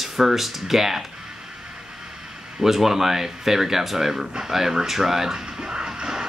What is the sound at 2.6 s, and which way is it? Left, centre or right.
Speech, centre.